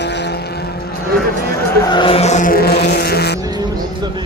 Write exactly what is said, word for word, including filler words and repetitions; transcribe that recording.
Seems to be.